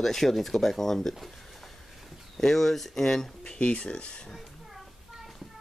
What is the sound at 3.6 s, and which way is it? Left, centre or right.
Speech, left.